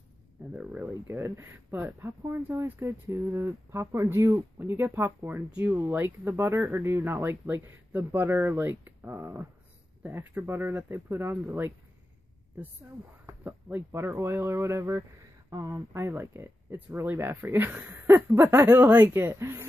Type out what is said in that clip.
And they're really good. But popcorn's always good too. The popcorn, when you get popcorn, do you like the butter or do you not like the butter, like the extra butter that they put on, the like butter oil or whatever? I like it. It's really bad for you, but I like it.